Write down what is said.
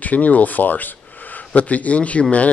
Continual farce, but the inhumanity.